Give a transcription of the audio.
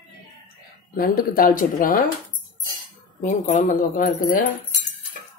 நண்டுக்கு தாளிச்சு விட்டுக்கலாம். மீன் குழம்பு அந்த பக்கம் இருக்குது.